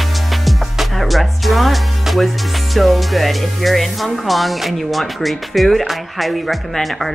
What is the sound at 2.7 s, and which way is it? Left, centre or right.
Speech, centre.